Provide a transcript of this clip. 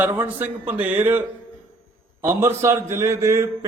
سرون سنگھ پندھیر امرتسر ضلعے دے۔